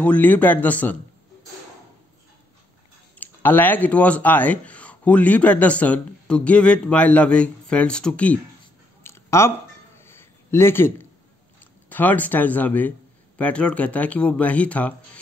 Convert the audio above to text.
Who leaped at the sun. Alack, it was I who leaped at the sun to give it my loving friends to keep. अब लेकिन third stanza में patriot कहता है कि वो मैं ही था।